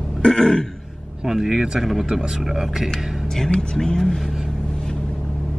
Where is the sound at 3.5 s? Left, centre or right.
Left.